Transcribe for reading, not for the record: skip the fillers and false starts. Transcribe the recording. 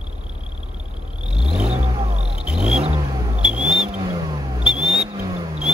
(no speech)